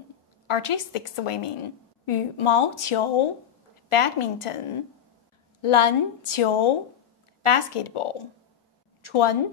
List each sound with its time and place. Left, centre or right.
0.5 s a woman's voice: left